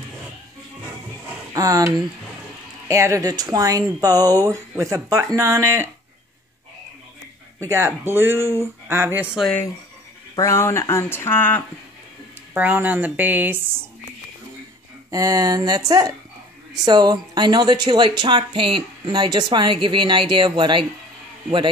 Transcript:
Added a twine bow with a button on it. We got blue, obviously, brown on top, brown on the base, and that's it. So I know that you like chalk paint, and I just want to give you an idea of what I